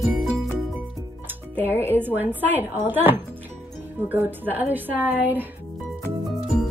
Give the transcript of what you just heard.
There is one side all done. We'll go to the other side.